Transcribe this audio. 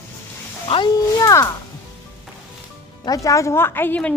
ไอ้ยะ เราจะเอาเฉพาะไอ้ที่มัน